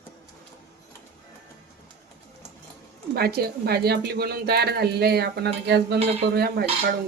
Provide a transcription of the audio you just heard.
भाजी आपली बनवून तयार झालेली आहे. आपण आता गॅस बंद करूया, भाजी काढून.